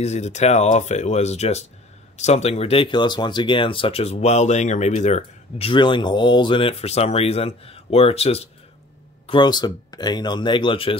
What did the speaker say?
Easy to tell if it was just something ridiculous, once again, such as welding, or maybe they're drilling holes in it for some reason, where it's just gross, you know, negligence.